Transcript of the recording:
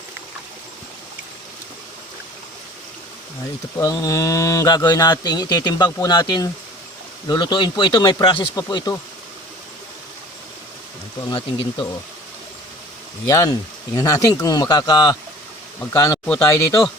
Ay, ito po ang gagawin natin. Ititimbang po natin. Lulutuin po ito. May process pa po ito. Yan po ang ating ginto. Oh. Yan. Tingnan natin kung magkano po tayo dito.